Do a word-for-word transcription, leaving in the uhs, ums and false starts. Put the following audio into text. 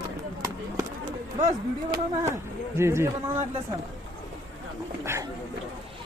बस वीडियो बनाना है। जी जी। बनाना अगले साल।